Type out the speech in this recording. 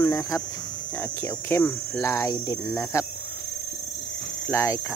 นะครับ เขียวเข้มลายเด่นนะครับ ลายข